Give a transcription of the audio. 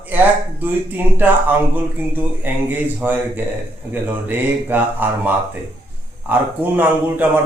1 2 3টা আঙ্গুল কিন্তু এঙ্গেজ হয়ে গেল রে গা আর মাতে। আর কোন আঙ্গুলটা আমার